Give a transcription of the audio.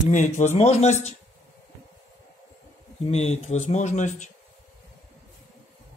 Имеет возможность.